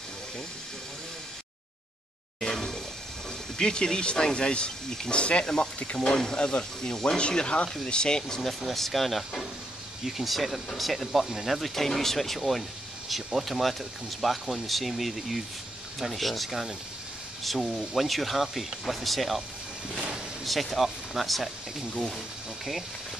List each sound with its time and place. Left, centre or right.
2.4 s a sound: centre
3.5 s speech: centre
8.5 s speech: centre
11.1 s speech: centre
11.7 s speech: centre
20.4 s speech: centre